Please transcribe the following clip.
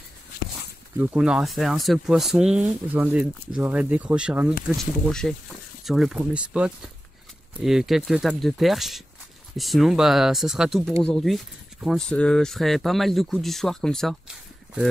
Donc on aura fait un seul poisson, j'aurai décroché un autre petit brochet sur le premier spot et quelques tables de perche. Et sinon bah ça sera tout pour aujourd'hui. Je pense je ferai pas mal de coups du soir comme ça.